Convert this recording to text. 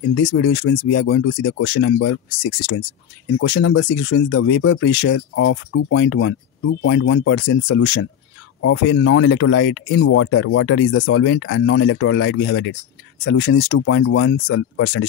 In this video, students, we are going to see the question number 6, students. In question number 6, students, the vapor pressure of 2.1% solution of a non-electrolyte in water. Water is the solvent and non-electrolyte we have added. Solution is 2.1%.